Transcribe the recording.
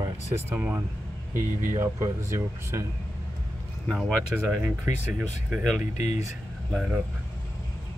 Alright, system 1, EEV output 0%. Now watch as I increase it, you'll see the LEDs light up.